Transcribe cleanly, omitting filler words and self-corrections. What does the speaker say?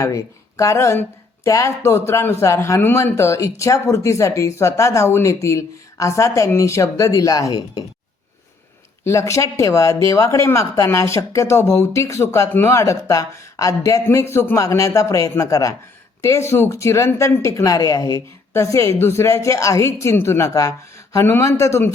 कारण त्या स्तोत्रानुसार हनुमंत इच्छापूर्तीसाठी स्वतः धावून येतील असा त्यांनी शब्द दिला आहे. लक्षात ठेवा, देवाकडे मागताना शक्यतो भौतिक सुखात न अडकता आध्यात्मिक सुख मागण्याचा प्रयत्न करा. ते सुख चिरंतन टिकणारे आहे. तसेच दुसऱ्याचे अहित चिंतू नका. हनुमंत तुमच्या.